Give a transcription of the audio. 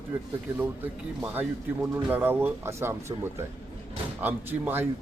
व्यक्त केलं होतं की महायुती म्हणून लढावं असं आमचं मत आहे. आमची महायुती.